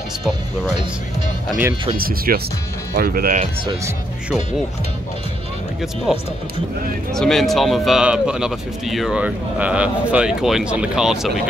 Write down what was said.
Spot for the race, and the entrance is just over there, so it's a short walk. Pretty good spot. So me and Tom have put another €50, 30 coins on the cards that we